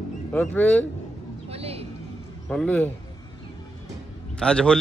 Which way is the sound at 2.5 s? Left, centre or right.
Centre.